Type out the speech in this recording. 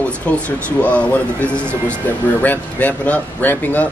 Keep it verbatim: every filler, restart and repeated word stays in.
It's closer to uh, one of the businesses that we're, that we're ramp, ramping up, ramping up.